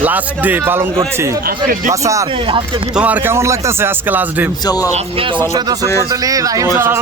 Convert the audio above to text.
Last day পালন করছি। বাসার, তোমার কেমন লাগতেছে আজকে লাস্ট ডে? ইনশাআল্লাহ।